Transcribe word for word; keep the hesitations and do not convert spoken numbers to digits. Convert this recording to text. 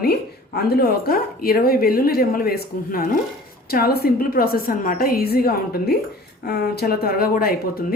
అందులో ఒక ఇరవై వెల్లుల్లి రెమ్మలు వేసుకుంటున్నాను. చాలా సింపుల్ ప్రాసెస్ అనమాట, ఈజీగా ఉంటుంది, చాలా త్వరగా కూడా అయిపోతుంది.